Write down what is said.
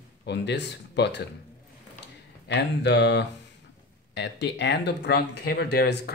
on this button. And at the end of ground cable there is